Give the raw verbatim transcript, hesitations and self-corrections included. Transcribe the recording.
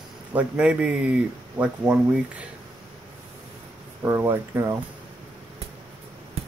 Like maybe like one week or like, you know.